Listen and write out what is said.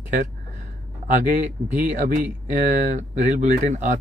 खैर आगे भी अभी रेल बुलेटिन।